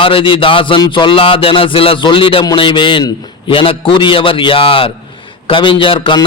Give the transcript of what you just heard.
பாரதிதாசன் சொல்லாதென சில சொல்லிட முனைவேன் என கூறியவர் யார்? கவிஞர்.